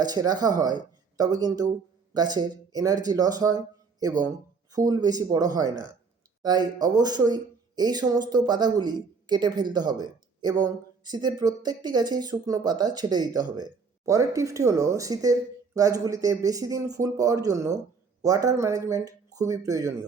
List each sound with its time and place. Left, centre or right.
0.0 s speech: centre